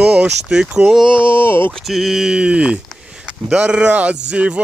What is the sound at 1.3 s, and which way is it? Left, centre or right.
Speech, left.